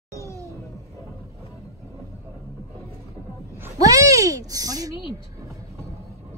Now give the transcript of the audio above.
Wait! What do you need?